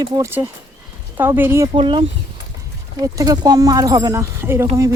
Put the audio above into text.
পড়ছে, তাও বেরিয়ে পড়লাম। এর থেকে কম আর হবে না, এরকমই।